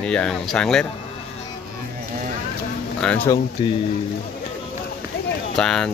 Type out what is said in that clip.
Ini yang sanglir langsung di.